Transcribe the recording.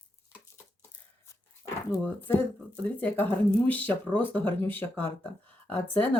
Ну, це, подивіться, яка гарнюща, просто гарнюща карта. А це